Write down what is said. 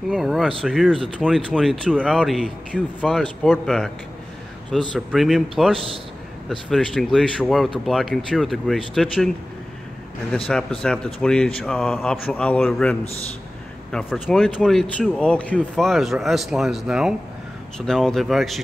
Alright, so here's the 2022 Audi Q5 Sportback. So this is a Premium Plus that's finished in Glacier White with the black interior with the gray stitching. And this happens to have the 20-inch optional alloy rims. Now for 2022, all Q5s are S-lines now. So now they've actually